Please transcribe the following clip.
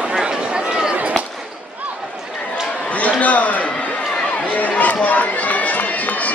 Game 9, Miami Spartans, HCTC.